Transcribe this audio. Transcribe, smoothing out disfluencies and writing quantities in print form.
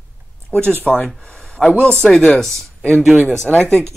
which is fine. I will say this in doing this, and I think